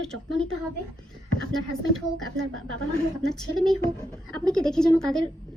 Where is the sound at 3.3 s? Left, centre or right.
Centre.